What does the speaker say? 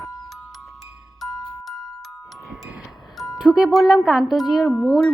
ঢুকে পড়লাম কান্তজিউর মূল